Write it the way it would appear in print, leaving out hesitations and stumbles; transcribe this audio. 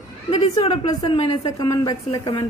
இந்த டிஷ்ஷோட plus and மைனஸை comment பாக்ஸில் கமெண்ட்.